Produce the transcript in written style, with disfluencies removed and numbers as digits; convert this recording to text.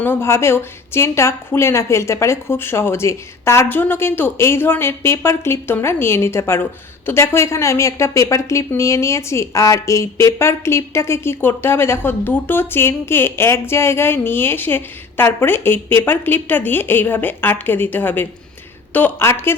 কোনোভাবেও চেনটা খুলে না ফেলতে পারে খুব সহজে। তার জন্য কিন্তু এই ধরনের পেপার ক্লিপ তোমরা নিয়ে নিতে পারো। তো দেখো এখানে আমি একটা পেপার ক্লিপ নিয়ে নিয়েছি। আর এই পেপার ক্লিপটাকে কি করতে হবে, দেখো দুটো চেনকে এক জায়গায় নিয়ে এসে তারপরে এই পেপার ক্লিপটা দিয়ে এইভাবে আটকে দিতে হবে। তো আটকে